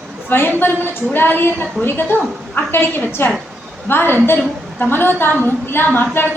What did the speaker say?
స్వయంవరమును చూడాలి అన్న కోరికతో అక్కడికి వచ్చారు. వారందరూ తమలో తాము ఇలా మాట్లాడుకుంటున్నారు.